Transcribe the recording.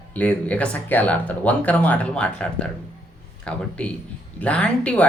లేదు, ఎకసక్యాలు ఆడతాడు, వంకర మాటలు మాట్లాడతాడు. కాబట్టి ఇలాంటి.